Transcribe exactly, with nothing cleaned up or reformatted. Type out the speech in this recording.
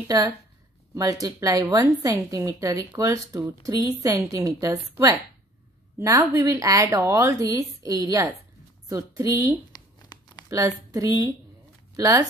Multiply one centimeter equals to three centimeter square. Now we will add all these areas. So three plus three plus.